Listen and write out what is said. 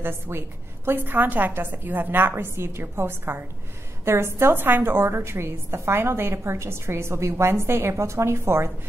This week. Please contact us if you have not received your postcard. There is still time to order trees. The final day to purchase trees will be Wednesday, April 24th.